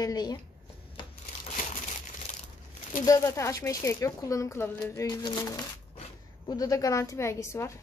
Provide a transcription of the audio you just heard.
Burada zaten açmaya hiç gerek yok. Kullanım kılavuzu yazıyor. User manual. Burada da garanti belgesi var.